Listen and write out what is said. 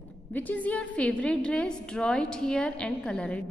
Which is your favorite dress? Draw it here and color it.